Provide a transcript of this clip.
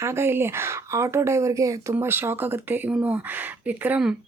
ಆಗ ಇಲ್ಲಿ ಆಟೋ ಡ್ರೈವರ್ಗೆ ತುಂಬ ಶಾಕ್ ಆಗುತ್ತೆ. ಇವನು ವಿಕ್ರಮ್.